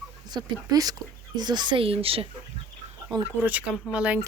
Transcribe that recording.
За підписку і за все інше. Он курочкам маленьким.